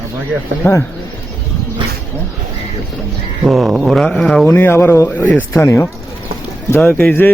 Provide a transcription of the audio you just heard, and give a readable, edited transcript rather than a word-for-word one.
হ্যাঁ, ও ওরা, উনি আবার স্থানীয়। যাই হোক, এই যে।